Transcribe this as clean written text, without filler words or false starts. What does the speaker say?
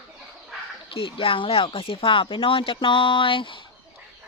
กรีดยางแล้วก็สิฟ้าวไปนอนจักหน่อย